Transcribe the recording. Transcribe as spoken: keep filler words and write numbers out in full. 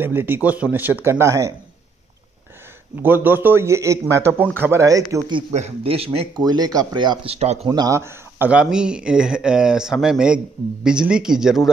Availability को सुनिश्चित करना है। दोस्तों, ये एक महत्वपूर्ण खबर है क्योंकि देश में कोयले का पर्याप्त स्टॉक होना आगामी समय में बिजली की जरूरत।